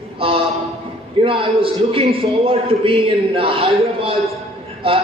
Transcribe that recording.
I was looking forward to being in Hyderabad.